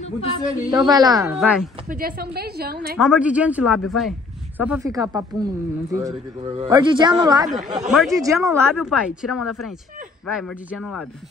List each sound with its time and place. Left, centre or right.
0.0 s speech: centre
0.5 s speech: centre
1.1 s speech: centre
1.9 s a woman's voice: right
3.0 s speech: centre